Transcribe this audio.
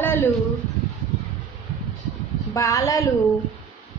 బాలలు.